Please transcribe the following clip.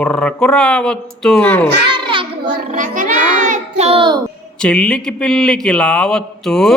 బుర్రకు రావత్తు. చెల్లికి పిల్లికి లావత్తు.